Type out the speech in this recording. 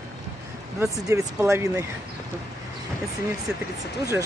29,5, если не все 30, уже.